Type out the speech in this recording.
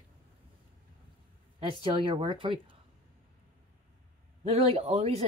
That's steal your work from you. Literally, the only reason.